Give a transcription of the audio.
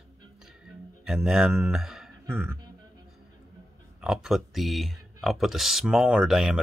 And then, I'll put the smaller diameter.